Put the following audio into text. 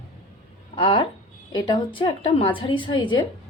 আর এটা হচ্ছে একটা মাঝারি সাইজের।